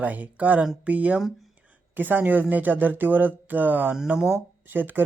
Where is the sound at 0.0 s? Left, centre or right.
Right.